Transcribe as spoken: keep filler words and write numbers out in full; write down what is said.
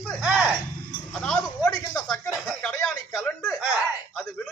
அதாவது ஓடுகின்ற சக்கரத்தின் கடையாணி கலண்டு அது விழு.